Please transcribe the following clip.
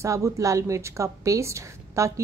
साबुत लाल मिर्च का पेस्ट, ताकि।